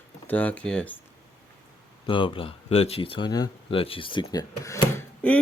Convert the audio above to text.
Tak jest. Dobra, leci, co nie? Leci, styknie. I